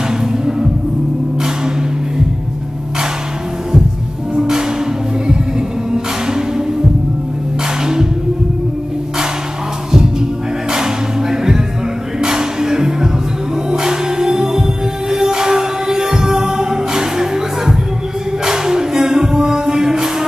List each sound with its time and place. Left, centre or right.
4.4 s music: right
5.9 s music: right
7.8 s music: centre
10.7 s music: centre